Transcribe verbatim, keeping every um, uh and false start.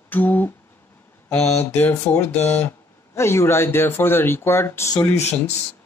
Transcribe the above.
To uh, therefore the uh, you write therefore the required solutions.